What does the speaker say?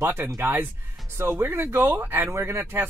Button, guys. So we're gonna go and we're gonna test.